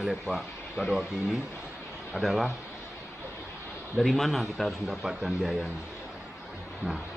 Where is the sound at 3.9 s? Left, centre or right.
Centre.